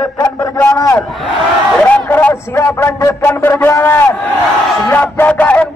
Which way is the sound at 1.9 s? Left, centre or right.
Left.